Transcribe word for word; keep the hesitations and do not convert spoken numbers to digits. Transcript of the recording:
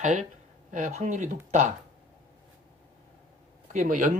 갈 확률이 높다. 그게 뭐 연.